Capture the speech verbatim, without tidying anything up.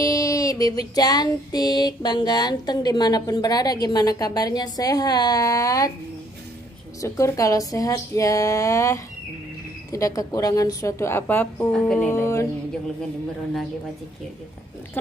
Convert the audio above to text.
Bibi cantik, Bang ganteng dimanapun berada, gimana kabarnya, sehat? Syukur kalau sehat ya. Tidak kekurangan suatu apapun.